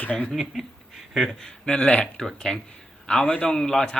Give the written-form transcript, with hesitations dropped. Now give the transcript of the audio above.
แข็ง นั่นแหละ ถั่วแข็ง เอาไม่ต้องรอช้า